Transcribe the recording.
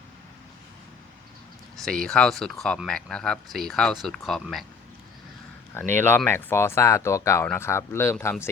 สีเข้าสุดขอบแม็กนะครับ สีเข้าสุดขอบแม็ก อันนี้ล้อแม็กฟอร์ซ่าตัวเก่านะครับ เริ่มทำสี